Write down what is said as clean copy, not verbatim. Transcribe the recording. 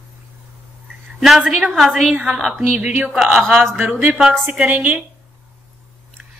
नाज़रीन और हाज़रीन, हम अपनी वीडियो का आगाज़ दरूद पाक से करेंगे।